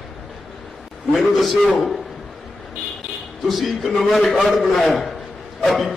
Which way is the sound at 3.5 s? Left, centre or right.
Centre.